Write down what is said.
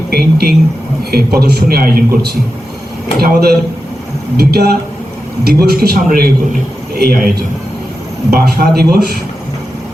Painting প্রদর্শনী আয়োজন করছি। এটা আমাদের দুইটা দিবসকে সামনে রেখে এই আয়োজন, ভাষা দিবস।